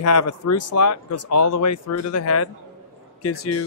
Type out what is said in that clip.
Have a through slot, goes all the way through to the head, gives you